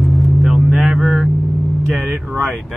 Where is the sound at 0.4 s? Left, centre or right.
Centre.